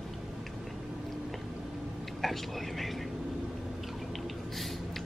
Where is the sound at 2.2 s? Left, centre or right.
Centre.